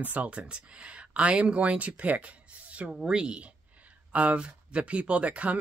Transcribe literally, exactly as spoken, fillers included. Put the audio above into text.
Consultant. I am going to pick three of the people that come.